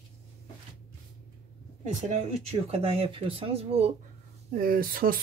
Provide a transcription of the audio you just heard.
Mesela 3 yufkadan yapıyorsanız bu sos.